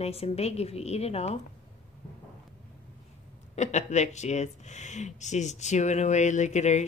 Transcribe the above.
Nice and big if you eat it all. There she is. She's chewing away. Look at her.